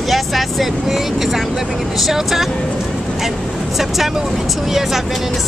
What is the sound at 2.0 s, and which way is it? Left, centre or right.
Speech, centre.